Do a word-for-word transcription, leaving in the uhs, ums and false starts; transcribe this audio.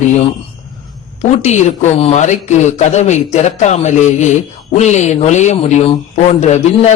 முடியும், பூட்டியிருக்கும் அறைக்கு கதவை திறக்காமலேயே உள்ளே நுழைய முடியும் போன்ற விண்ணக.